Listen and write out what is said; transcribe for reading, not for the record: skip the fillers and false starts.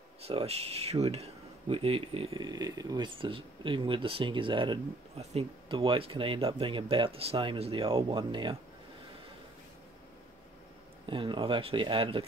So I should, even with the sinkers added, I think the weight's going to end up being about the same as the old one now. And I've actually added a